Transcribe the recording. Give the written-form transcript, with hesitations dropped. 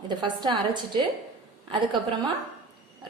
இதை ஃபஸ்ட்டு அரைச்சிட்டு அதுக்கப்புறமா